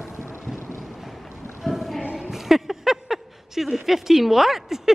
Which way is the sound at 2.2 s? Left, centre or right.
Centre.